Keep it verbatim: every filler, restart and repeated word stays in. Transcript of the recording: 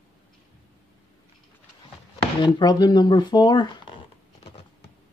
Then problem number four.